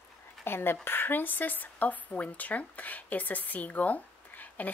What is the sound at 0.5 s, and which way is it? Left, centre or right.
A woman's voice, left.